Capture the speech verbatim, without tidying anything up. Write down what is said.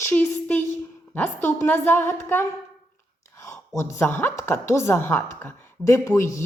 Чистий. Наступна загадка. От загадка то загадка, де поїв.